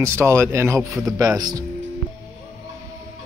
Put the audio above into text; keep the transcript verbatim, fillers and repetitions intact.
Install it and hope for the best.